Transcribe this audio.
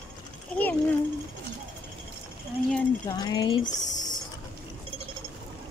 Ayan. Ayan, guys.